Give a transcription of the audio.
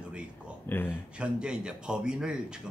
있고 예. 현재 이제 법인을 지금.